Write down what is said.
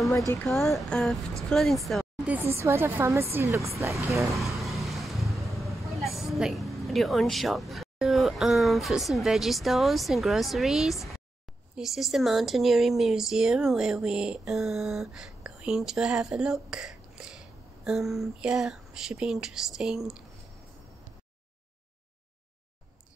What do you call a clothing store. This is what a pharmacy looks like here. It's like your own shop. So, fruits and veggie stalls and groceries. This is the Mountaineering Museum where we are going to have a look. Yeah, should be interesting.